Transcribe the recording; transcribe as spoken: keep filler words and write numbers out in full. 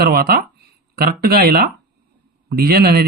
తర్వాత కరెక్ట్గా ఇలా డిజైన్ అనేది.